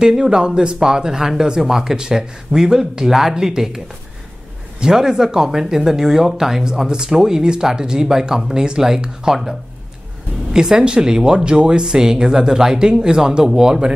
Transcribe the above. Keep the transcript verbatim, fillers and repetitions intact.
Continue down this path and hand us your market share. We will gladly take it. Here is a comment in the New York Times on the slow E V strategy by companies like Honda. Essentially, what Joe is saying is that the writing is on the wall when